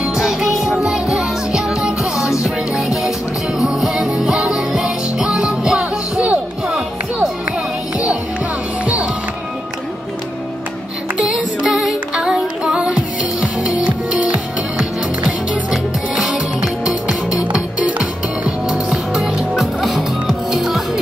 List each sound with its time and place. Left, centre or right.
0.0 s music: centre
3.5 s music: centre
8.8 s music: right
11.1 s music: centre
15.7 s music: centre; by 18.5 s right
18.7 s music: centre